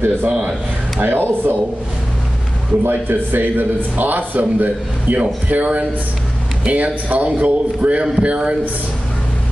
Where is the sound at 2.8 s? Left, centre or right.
Right.